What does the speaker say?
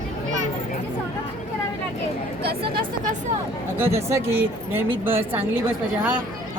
त्याचे संरक्षण करावे लागेल. कसं कसं कसं? अगं, जसं की नियमित बस, चांगली बस पाहिजे हा.